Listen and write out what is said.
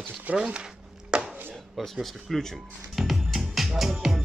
Откроем. В смысле, включим.